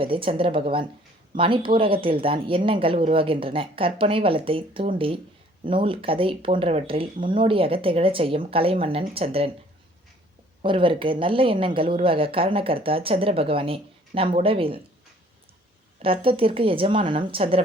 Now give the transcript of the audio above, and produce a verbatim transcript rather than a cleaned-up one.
சந்திர பகவான். மணிப்பூரகத்தில்தான் எண்ணங்கள் உருவாகின்றன. கற்பனை வளத்தை தூண்டி நூல், கதை போன்றவற்றில் முன்னோடியாக திகழச் செய்யும் கலைமன்னன் சந்திரன். ஒருவருக்கு நல்ல எண்ணங்கள் உருவாக காரணகர்த்தா சந்திர பகவானே. நம் உடலில் இரத்தத்திற்கு எஜமானனும் சந்திர.